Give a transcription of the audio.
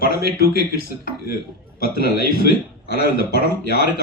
படமே 2K கிட்ஸுக்கு பற்றின லைஃபு. ஆனால் இந்த படம் யாருக்கு?